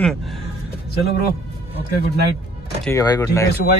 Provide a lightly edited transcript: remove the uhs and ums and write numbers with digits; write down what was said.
चलो bro, okay, good night. ठीक है भाई, गुड नाइट। सुबह।